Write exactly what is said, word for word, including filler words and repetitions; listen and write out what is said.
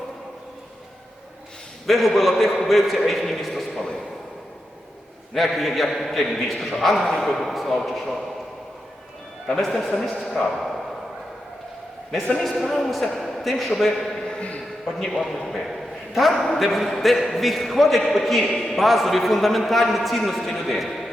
Вигубило тих убивців, а їхнє місто спалило. Ну, як, як, як він військо, що ангелів посилав чи що? Та ми з тим самі справимося. Ми самі справимося тим, щоб одні одних бити. Там, де, де відходять оті базові фундаментальні цінності людини.